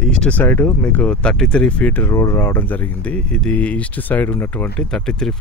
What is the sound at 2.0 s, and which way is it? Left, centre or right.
Speech, left.